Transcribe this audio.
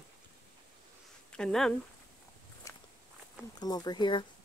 And then, come over here.